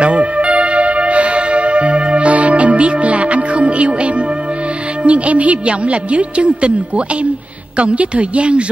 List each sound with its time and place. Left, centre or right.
0.0 s music: right
5.0 s speech: right
7.7 s a woman's voice: right